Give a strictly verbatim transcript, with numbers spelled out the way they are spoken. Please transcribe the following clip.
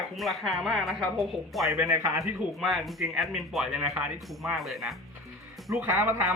คุ้มราคามากนะครับเพราะผมปล่อยไปในราคาที่ถูกมากจริงๆแอดมินปล่อยในราคาที่ถูกมากเลยนะ ลูกค้ามาถาม